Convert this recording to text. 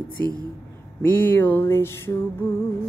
Tí mi ò lè ṣubú.